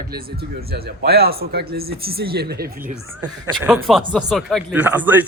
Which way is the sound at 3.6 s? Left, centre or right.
Centre.